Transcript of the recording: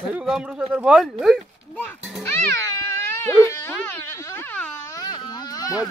કયું ગામડું છે તાર? બોલ. બોલ.